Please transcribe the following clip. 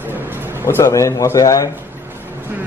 What's up, man? Want to say hi?